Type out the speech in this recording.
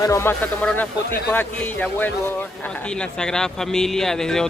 Bueno, vamos a tomar unas foticos aquí, ya vuelvo. Aquí la Sagrada Familia desde